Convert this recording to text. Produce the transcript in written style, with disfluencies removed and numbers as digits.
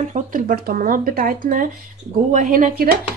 نحط البرطمانات بتاعتنا جوه هنا كده.